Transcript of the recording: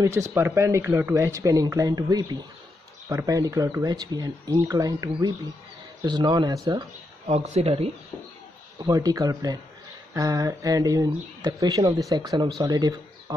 Which is perpendicular to HP and inclined to VP, perpendicular to HP and inclined to VP is known as the auxiliary vertical plane. And in the question of the section of solid, if